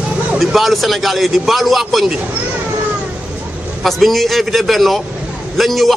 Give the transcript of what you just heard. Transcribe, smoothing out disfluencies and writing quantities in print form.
Di baalu Sénégalais yi, di baalu waa koñ bi, parce que bi ñuy invité Benno lañ ñu wax.